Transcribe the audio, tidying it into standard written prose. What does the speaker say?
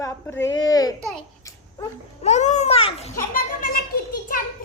बापरे. मम्मा, हे बघा मला किती छान.